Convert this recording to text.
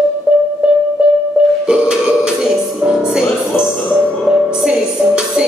Sexy, sexy, sexy.